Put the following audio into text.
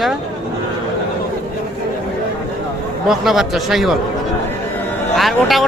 বকনা বাচ্চা শাহিওয়াল। আর ওটা?